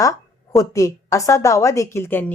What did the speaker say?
होते, असा दावा देखील त्यांनी.